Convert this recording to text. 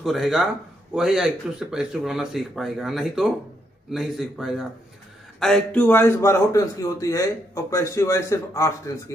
को रहेगा वही एक्टिव से पैसिव बनाना सीख पाएगा, नहीं तो नहीं सीख पाएगा। Active voice 12 tense की होती है और पैसिव वॉइस सिर्फ 8 टेंस की।